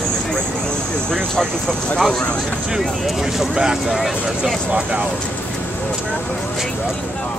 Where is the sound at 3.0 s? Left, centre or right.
Centre.